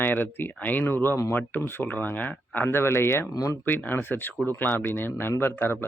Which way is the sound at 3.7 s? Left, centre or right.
Left.